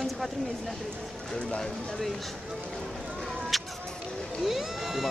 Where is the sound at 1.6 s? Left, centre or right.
Centre.